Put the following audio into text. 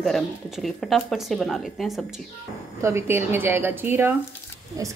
गर्म है। तो चलिए फटाफट से बना लेते हैं सब्जी। तो अभी तेल में जाएगा जीरा।